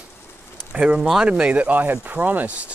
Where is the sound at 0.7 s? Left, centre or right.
Right.